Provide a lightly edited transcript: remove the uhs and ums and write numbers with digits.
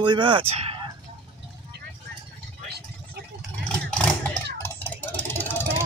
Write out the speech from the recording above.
Believe that.